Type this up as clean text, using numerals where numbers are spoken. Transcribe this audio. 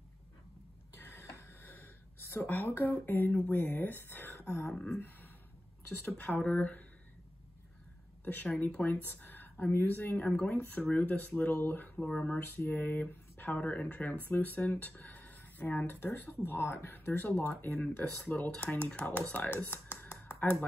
So I'll go in with just to powder the shiny points. I'm going through this little Laura Mercier powder and translucent, and there's a lot in this little tiny travel size. I